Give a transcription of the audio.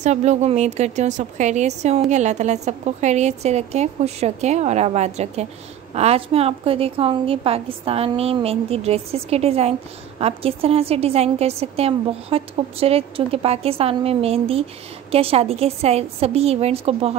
सब लोग उम्मीद करती हूँ सब खैरियत से होंगे। अल्लाह ताला सबको खैरियत से रखे, खुश रखे और आबाद रखे। आज मैं आपको दिखाऊंगी पाकिस्तानी मेहंदी ड्रेसेस के डिज़ाइन, आप किस तरह से डिज़ाइन कर सकते हैं। बहुत खूबसूरत, चूँकि पाकिस्तान में मेहंदी क्या शादी के सभी इवेंट्स को बहुत।